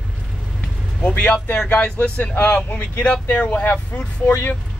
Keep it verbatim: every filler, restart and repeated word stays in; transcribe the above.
We'll be up there, guys. Listen, uh, when we get up there, we'll have food for you.